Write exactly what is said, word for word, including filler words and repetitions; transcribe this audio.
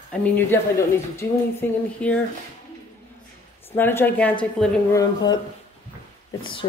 I mean, you definitely don't need to do anything in here. It's not a gigantic living room, but it's